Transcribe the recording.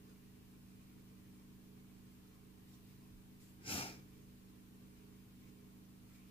(no speech)